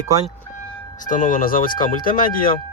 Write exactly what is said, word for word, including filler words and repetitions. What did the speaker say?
Встановлена заводська мультимедія.